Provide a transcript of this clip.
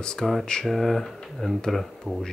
Skáče, Enter použít.